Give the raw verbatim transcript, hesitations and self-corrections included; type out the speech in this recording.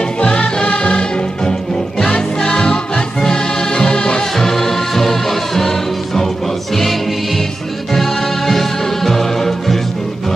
Falar da salvação, salvação, salvação, salvação que Cristo dá. Cristo dá, Cristo dá.